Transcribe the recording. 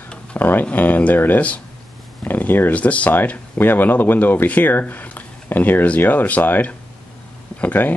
Alright, and there it is. And here is this side. We have another window over here, and here is the other side. Okay.